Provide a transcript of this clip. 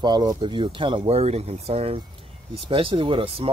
Follow up if you're kind of worried and concerned, especially with a small.